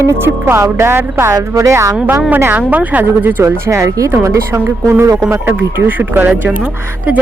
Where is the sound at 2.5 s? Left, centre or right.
Right.